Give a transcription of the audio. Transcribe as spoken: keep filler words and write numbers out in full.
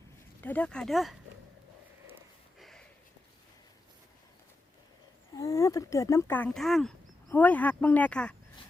เด้อเด้อค่ะเด้อ เออเพิ่นเกิดน้ำกลางทางโอ้ยหักบางแน่ค่ะ